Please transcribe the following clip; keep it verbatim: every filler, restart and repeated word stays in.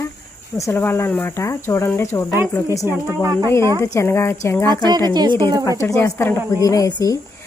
ముసలి వాళ్ళు అనమాట. చూడండి, చూడడానికి లొకేషన్ ఎంత బాగుందో. ఇదేదో చెనగా చెంగాకంటండి. ఇదేదో పచ్చడి చేస్తారంట పుదీనా వేసి.